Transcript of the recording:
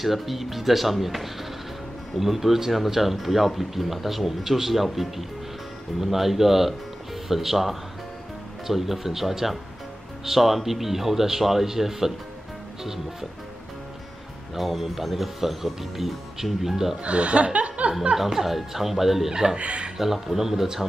写的 BB 在上面。我们不是经常都叫人不要 BB 吗？但是我们就是要 BB。我们拿一个粉刷，做一个粉刷匠，刷完 BB 以后再刷了一些粉，是什么粉？然后我们把那个粉和 BB 均匀的抹在我们刚才苍白的脸上，让它不那么的苍。